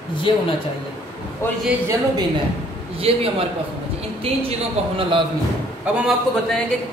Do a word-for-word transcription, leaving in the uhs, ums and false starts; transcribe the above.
ये होना चाहिए। और ये येलो बिन है, ये भी हमारे पास होना चाहिए। इन तीन चीज़ों का होना लाजमी है। अब हम आपको बताएंगे।